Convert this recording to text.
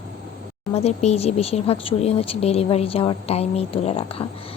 আমাদের পেজে বেশিরভাগ চুড়ি হচ্ছে ডেলিভারি যাওয়ার টাইমেই তুলে রাখা।